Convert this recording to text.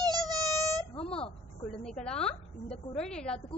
ஆமா குழந்தைகளா, இந்த குறள் எல்லாத்துக்கும்.